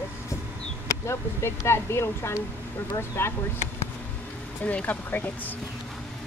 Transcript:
Nope, it was a big fat beetle trying to reverse backwards. And then a couple crickets.